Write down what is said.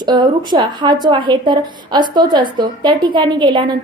वृक्ष हा जो आहे तर असतोच असतो. त्या ठिकाणी गेल्यानंतर.